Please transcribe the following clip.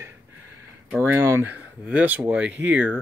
Around this way here.